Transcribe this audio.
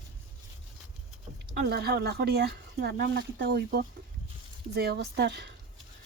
আল্লাহর হাওলা করিয়া, জানলাম না কিতা অইব, যে অবস্থার।